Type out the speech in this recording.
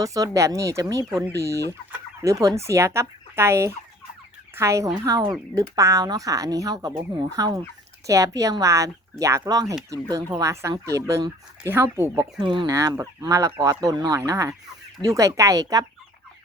สดๆแบบนี้จะมีผลดี หรือผลเสียกับไก่ ไข่ของเฮาหรือเปล่าเนาะค่ะ อันนี้เฮาก็บ่ฮู้เฮาแค่เพียงว่าอยากลองให้กินเบิ่งเพราะว่าสังเกตเบิ่งที่เฮาปลูกบักฮุงนะบักมะละกอต้นน้อยเนาะค่ะ อยู่ใกล้ๆกับ